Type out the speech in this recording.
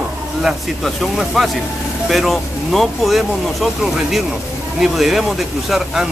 La situación no es fácil, pero no podemos nosotros rendirnos, ni debemos de cruzar.